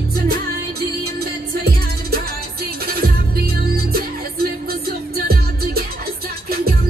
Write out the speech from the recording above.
전하의 뒤엔 뱉어야 하는 price. 이건 답이 없는 test. 매번 속더라도 yes. 딱한.